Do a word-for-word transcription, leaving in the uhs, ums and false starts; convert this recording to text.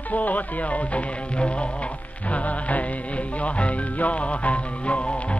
佛小姐哟，嘿哟嘿哟嘿哟。